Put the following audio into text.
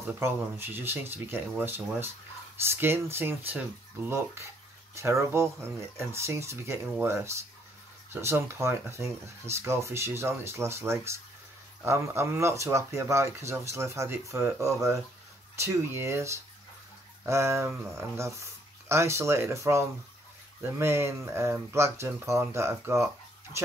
The problem, she just seems to be getting worse and worse. Skin seems to look terrible and seems to be getting worse. So at some point I think this goldfish is on its last legs. I'm not too happy about it because obviously I've had it for over 2 years, and I've isolated it from the main Blagdon pond that I've got.